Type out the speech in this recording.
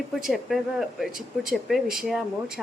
ఇప్పుడు చెప్పే విషయము.